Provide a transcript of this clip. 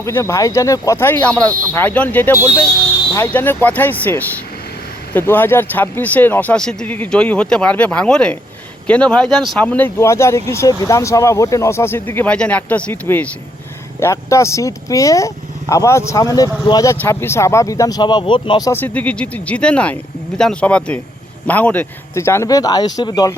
কিন্তু ভাইজানের কথাই আমরা, ভাইজান যেটা বলবে ভাইজানের কথাই শেষ। তো 2026-এ নওশাদ সিদ্দিকী কি জয়ী হতে পারবে ভাঙড়ে? কেন ভাইজান, সামনে 2021-এ বিধানসভা ভোটে নওশাদ সিদ্দিকী ভাইজান একটা সিট পেয়েছে, একটা সিট পেয়ে আবার সামনে 2026-এ আবার বিধানসভা ভোট, নওশাদ সিদ্দিকী জিতে নাই বিধানসভাতে ভাঙড়ে। তো জানবেন আইএসএফ দলটা।